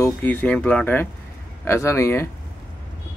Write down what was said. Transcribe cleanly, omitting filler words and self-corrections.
कि same plant है, ऐसा नहीं है।